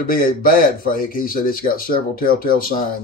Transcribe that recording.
To be a bad fake. He said it's got several telltale signs.